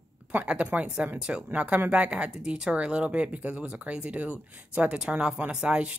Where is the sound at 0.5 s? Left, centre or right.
Right.